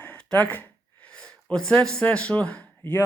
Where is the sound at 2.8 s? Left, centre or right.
Left.